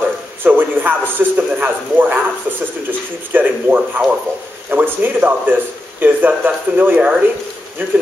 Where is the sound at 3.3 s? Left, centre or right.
Centre.